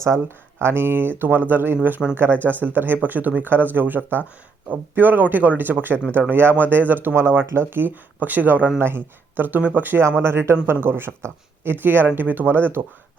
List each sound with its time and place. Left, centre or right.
0.6 s speech: right
10.0 s speech: right